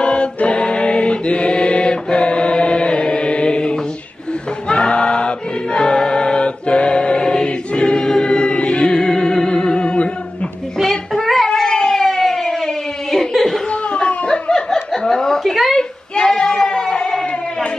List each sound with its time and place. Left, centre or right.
0.0 s mantra: left
4.6 s choir: left
10.8 s child singing: centre
11.4 s cat: centre
13.3 s chuckle: centre
13.7 s chuckle: left
15.4 s a sound: centre
15.8 s a sound: centre